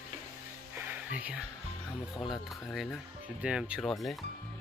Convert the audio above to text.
Lekin hamma holatni qaranglar, juda ham chiroyli.